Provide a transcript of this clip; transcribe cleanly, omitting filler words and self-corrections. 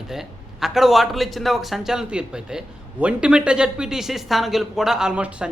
అయితే అక్కడ ఓటర్లు ఇచ్చిందే ఒక సంచలన తీర్పు అయితే, ఒంటిమిట్ట జడ్పీటీసీ స్థానం గెలుపు కూడా ఆల్మోస్ట్.